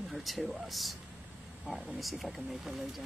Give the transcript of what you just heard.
Her to us. All right, let me see if I can make her lay down.